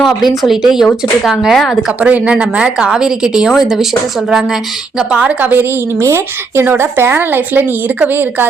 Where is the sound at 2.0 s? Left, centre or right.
Centre.